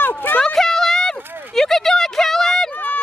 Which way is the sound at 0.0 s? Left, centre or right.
Left.